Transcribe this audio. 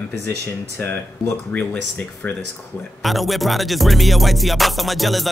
Position to look realistic for this clip. I don't wear Prada, just bring me a white tee. I bust on my jealous.